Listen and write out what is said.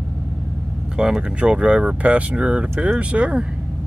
Climate control driver passenger, it appears, sir.